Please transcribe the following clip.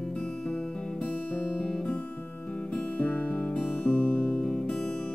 (no speech)